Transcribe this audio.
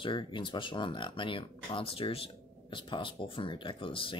You can special summon that many monsters as possible from your deck with the same.